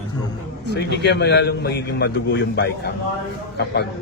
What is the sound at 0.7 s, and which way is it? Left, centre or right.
A man's voice, left.